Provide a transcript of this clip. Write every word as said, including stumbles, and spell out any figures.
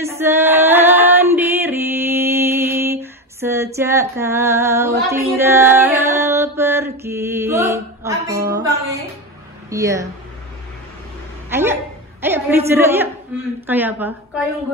Sendiri sejak kau tinggal pergi. Apa? Iya. Ayo, ayo beli jeruk yuk. Hmm. Kayak apa? Kayak.